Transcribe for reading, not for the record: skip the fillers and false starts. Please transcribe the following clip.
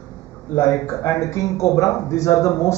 like and king cobra. These are the most